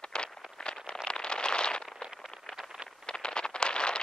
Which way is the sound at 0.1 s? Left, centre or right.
Left.